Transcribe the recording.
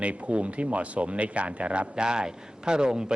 ในภูมิที่เหมาะสมในการจะรับได้ ถ้าลงไป